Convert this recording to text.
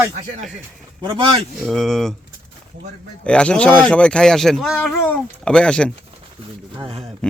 আসেন আসেন। বড় ভাই। এই আসেন সবাই, সবাই খাই আসেন। ভাই আসেন। হ্যাঁ।